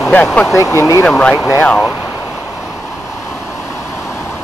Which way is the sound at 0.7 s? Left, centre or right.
Left.